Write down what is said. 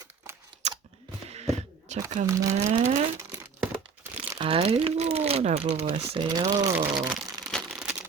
잠깐만. 아이고, 라부부 왔어요.